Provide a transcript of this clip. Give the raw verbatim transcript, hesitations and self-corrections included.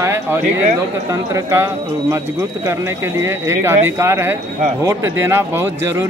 है और ये लोकतंत्र का मजबूत करने के लिए एक अधिकार है, वोट देना बहुत जरूरी।